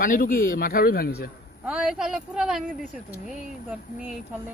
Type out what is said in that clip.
পানীটো কি মাথাউৰি ভাঙিছে? অ, এইফালে পুৰা ভাঙি দিছে তো, এই ঘৰখিনি এইফালে।